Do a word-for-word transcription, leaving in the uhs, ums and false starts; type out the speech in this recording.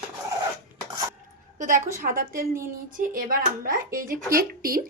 তো দেখো সাদা তেল নিয়ে নিয়েছি। এবার আমরা এই যে কেক টিন,